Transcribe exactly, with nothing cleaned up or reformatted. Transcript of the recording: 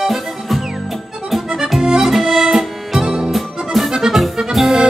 (no speech)